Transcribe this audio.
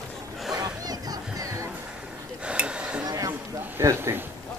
Testing.